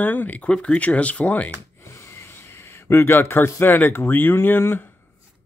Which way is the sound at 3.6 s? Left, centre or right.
Left.